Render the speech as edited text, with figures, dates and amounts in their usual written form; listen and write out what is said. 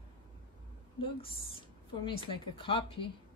Looks for me it's like a copy.